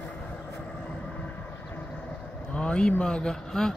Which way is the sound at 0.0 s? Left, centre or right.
Centre.